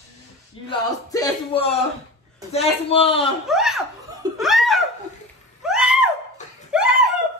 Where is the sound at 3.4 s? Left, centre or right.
Centre.